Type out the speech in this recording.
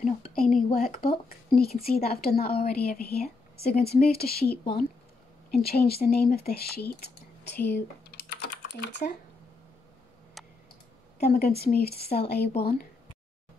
Up a new workbook, and you can see that I've done that already over here. So we're going to move to sheet 1 and change the name of this sheet to data. Then we're going to move to cell A1.